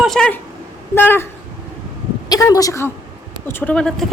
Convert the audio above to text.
বসায়, দাঁড়া, এখানে বসে খাও। ও ছোটোবেলার থেকে।